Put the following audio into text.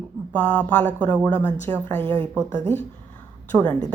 పాలకూర కూడా మంచిగా ఫ్రై అయిపోతుంది. చూడండి.